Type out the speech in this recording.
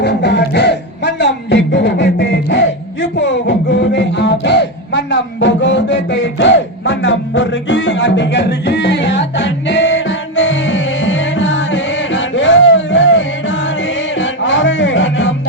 மன்னம் எங்குமே தேடி இப்போ உங்குதே ஆவே மன்னம் போகுதே தேடி மன்னம் முருகி அடிகருகி. தன்னே நன்னே நானே நன்னே நானே நன்னே. ஆரே. நம்.